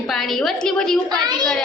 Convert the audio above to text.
પાણી એટલી બધી ઉપાધિ કરે.